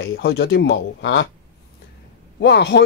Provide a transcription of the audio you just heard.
去咗啲毛嚇。哇！去